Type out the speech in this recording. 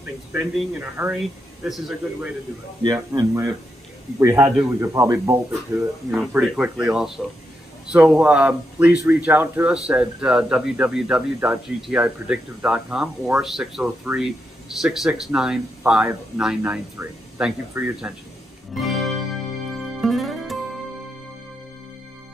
Things bending in a hurry. This is a good way to do it. Yeah, and if we had to, we could probably bolt it to it, you know, pretty quickly also. So please reach out to us at www.gtipredictive.com or 603-669-5993. Thank you for your attention.